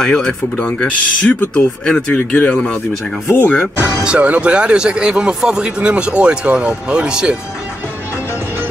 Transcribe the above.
Heel erg voor bedanken. Super tof. En natuurlijk jullie allemaal die me zijn gaan volgen. Zo, en op de radio is echt een van mijn favoriete nummers ooit gewoon op. Holy shit.